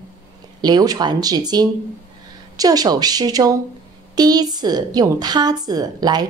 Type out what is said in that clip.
流传至今。这首诗中第一次用“他”字来。